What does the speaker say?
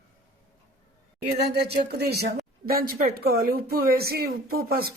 ఈ విధంగా చెక్కు తీసాము, దంచి పెట్టుకోవాలి. ఉప్పు వేసి, ఉప్పు పసుపు.